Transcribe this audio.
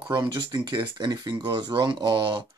Chrome just in case anything goes wrong or